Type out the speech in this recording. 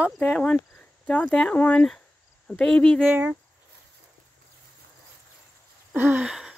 That one, adult, that one, a baby there.